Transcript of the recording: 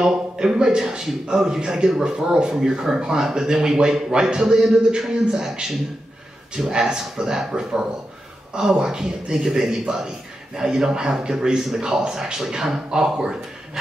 Everybody tells you, oh, you got to get a referral from your current client, but then we wait right till the end of the transaction to ask for that referral. Oh, I can't think of anybody. Now you don't have a good reason to call. It's actually kind of awkward.